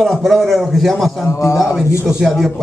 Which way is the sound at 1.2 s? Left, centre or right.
Left.